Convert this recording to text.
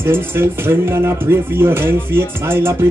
Themself friend and I pray for your hang fake smile I pray.